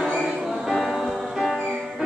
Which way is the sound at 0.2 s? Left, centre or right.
Centre.